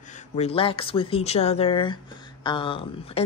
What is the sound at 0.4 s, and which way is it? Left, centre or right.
Speech, centre.